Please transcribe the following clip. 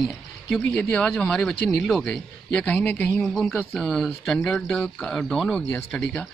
है, क्योंकि यदि आज हमारे बच्चे नील हो गए या कहीं ना कहीं उनका स्टैंडर्ड डाउन हो गया स्टडी का।